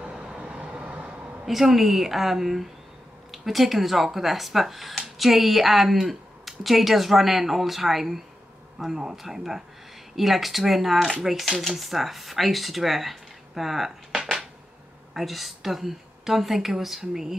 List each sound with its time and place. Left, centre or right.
0.0 s vehicle: right
1.4 s speech: centre